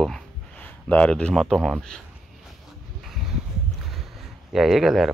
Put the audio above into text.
Da área dos motorhomes. E aí, galera,